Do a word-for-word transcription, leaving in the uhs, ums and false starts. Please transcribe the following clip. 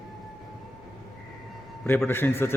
പ്രിയപ്പെട്ട ഷിൻസച്ചൻ.